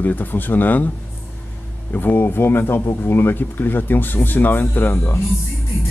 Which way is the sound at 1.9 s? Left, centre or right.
Left.